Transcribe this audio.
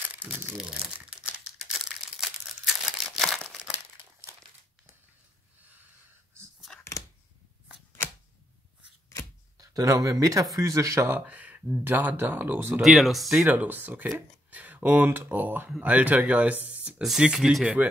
So. Dann haben wir metaphysischer Daedalus oder Daedalus. Daedalus, okay. Und, oh, alter Geist. Silquite.